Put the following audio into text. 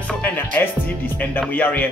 Nso ɛna STDs, ɛndamuyareɛ.